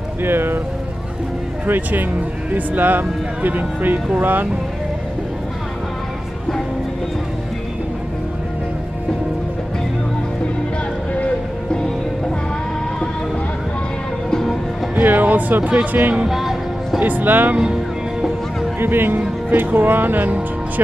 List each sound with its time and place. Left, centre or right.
0.2 s speech: right
1.7 s speech: right
15.0 s speech: right
16.3 s music: centre
17.0 s speech: right
18.8 s speech: right